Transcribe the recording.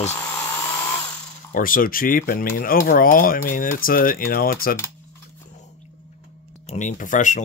Are so cheap. And I mean, overall, I mean, it's a, you know, it's a, I mean, professional.